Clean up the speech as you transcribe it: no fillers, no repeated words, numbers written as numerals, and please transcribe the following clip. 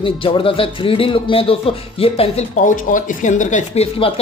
ज़बरदस्त है, 3D look में है दोस्तों ये पेंसिल पाउच। और इसके अंदर का स्पेस की बात।